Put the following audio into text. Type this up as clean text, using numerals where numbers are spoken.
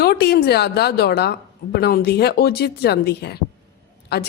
جو ٹیم زیادہ دوڑاں بناؤندی ہے، اوہ جت جاندی ہے۔ اج۔